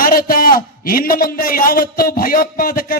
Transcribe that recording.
ಭಾರತ ಇನ್ನು ಮುಂದೆ ಯಾವತ್ತೂ ಭಯೋತ್ಪಾದಕರ.